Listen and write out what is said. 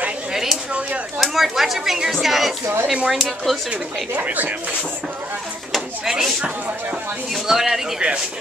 Ready? One more. Watch your fingers, guys. Hey, Maureen, get closer to the cake. Ready? You blow it out again.